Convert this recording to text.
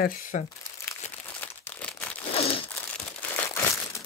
9.